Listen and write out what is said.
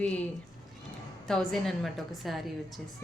ఇవి 1000 అనమాట ఒక శారీ వచ్చేసి.